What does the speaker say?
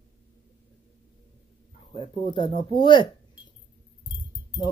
Jueputa, no pude. No.